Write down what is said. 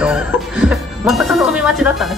まさかのツッコミ待ちだったんです。